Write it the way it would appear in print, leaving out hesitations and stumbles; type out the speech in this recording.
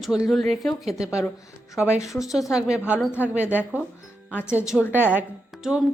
ঝোল ঝোল রেখেও খেতে পারো। সবাই সুস্থ থাকবে, ভালো থাকবে। দেখো মাছের ঝোলটা একদম।